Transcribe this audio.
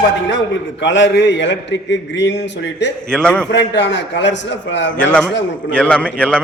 பார்த்தீங்கன்னா உங்களுக்கு colour, electric, green சொல்லிட்டு எல்லாமே டிஃப்ரெண்டான கலர்ஸ்ல எல்லாமே உங்களுக்கு எல்லாமே.